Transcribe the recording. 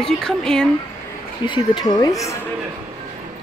As you come in, you see the toys.